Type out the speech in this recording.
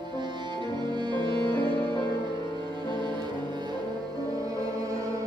(no speech)